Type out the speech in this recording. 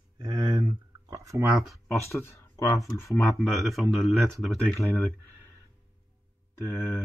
En qua formaat past het. Qua formaat van de LED, dat betekent alleen dat ik de